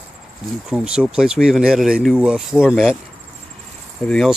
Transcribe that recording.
New chrome sill plates. We even added a new floor mat. Everything else.